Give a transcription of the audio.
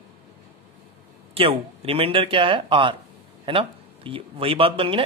Q, remainder क्या है? Are, है ना। तो ये वही बात बन गई ना।